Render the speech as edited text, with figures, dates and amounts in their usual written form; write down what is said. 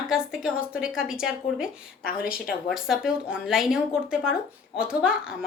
কাছ থেকে হস্তরেখা বিচার করবে, তাহলে সেটা হোয়াটসঅ্যাপেও অনলাইনেও করতে পারো, অথবা।